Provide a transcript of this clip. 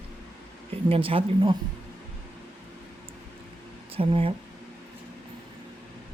เห็นกันชัดอยู่เนาะ ชัดไหมครับ